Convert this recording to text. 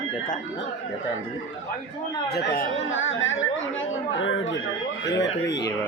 జత జత ఎంత? జత 21 చెప్పిన, 21,000.